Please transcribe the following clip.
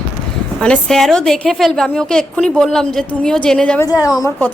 মানে স্যারও দেখে ফেলবে, আমি ওকে এক্ষুনি বললাম যে তুমিও জেনে যাবে যে আমার কত।